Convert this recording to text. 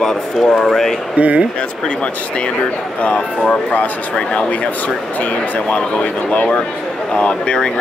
About a 4RA. Mm-hmm. That's pretty much standard for our process right now. We have certain teams that want to go even lower. Bearing